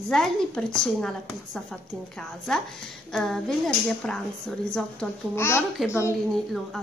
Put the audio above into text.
Piselli, per cena la pizza fatta in casa, venerdì a pranzo risotto al pomodoro che i bambini lo